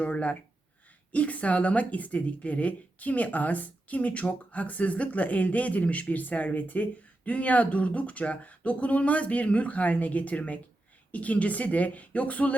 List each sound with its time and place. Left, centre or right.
0.0 s speech: left